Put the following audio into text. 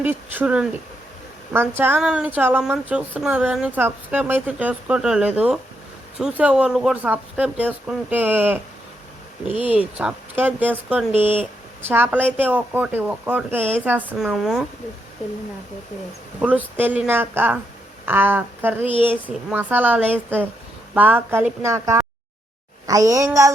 చూడండి, మన ఛానల్ని చాలామంది చూస్తున్నారు కానీ సబ్స్క్రైబ్ అయితే చేసుకోవటం లేదు. చూసేవాళ్ళు కూడా సబ్స్క్రైబ్ చేసుకుంటే ప్లీజ్ సబ్స్క్రైబ్ చేసుకోండి. చేపలైతే ఒక్కోటి ఒక్కోటిగా వేసేస్తున్నాము. పులుసు తెల్లినాక ఆ కర్రీ వేసి మసాలాలు వేస్తే బాగా కలిపినాక ఏం కాదు.